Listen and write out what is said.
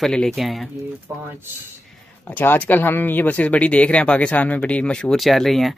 वाले लेके आए हैं? ये 5। अच्छा, आजकल हम ये बसेस बड़ी देख रहे हैं, पाकिस्तान में बड़ी मशहूर चल रही हैं।